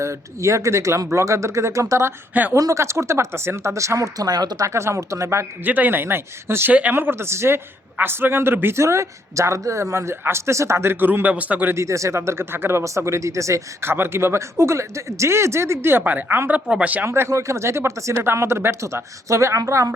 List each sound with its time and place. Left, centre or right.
0.0 s speech: right
4.6 s speech: right
5.6 s speech: right
11.0 s a man's voice: right
11.7 s speech: right
13.9 s speech: right
16.6 s speech: centre
17.1 s speech: right